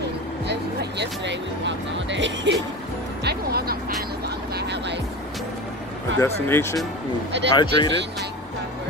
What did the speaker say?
Like yesterday, we walked all day. I can walk, I'm fine as long as I have like a destination, hydrated. And, like, proper.